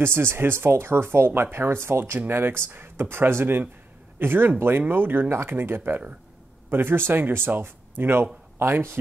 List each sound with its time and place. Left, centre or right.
0.0 s speech: right
2.1 s speech: right